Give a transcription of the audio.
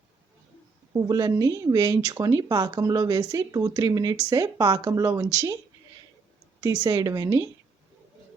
పువ్వులన్నీ వేయించుకొని పాకంలో వేసి 2-3 మినిట్సే పాకంలో ఉంచి తీసేయడమేని.